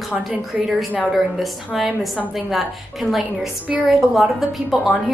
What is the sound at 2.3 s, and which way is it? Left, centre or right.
A woman's voice, centre.